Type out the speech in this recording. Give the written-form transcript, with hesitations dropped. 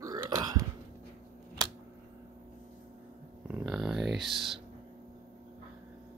Nice.